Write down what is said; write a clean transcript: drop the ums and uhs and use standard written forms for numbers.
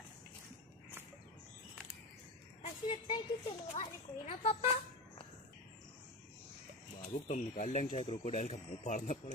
ऐसे लगता है कि तलवार है कोई ना पापा। बाबू तुम निकाल लेंगे चाहे क्रोकोडाइल का मुंह फाड़ना पड़े।